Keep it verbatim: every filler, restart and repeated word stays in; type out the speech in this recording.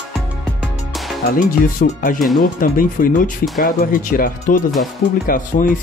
Além disso, Agenor também foi notificado a retirar todas as publicações.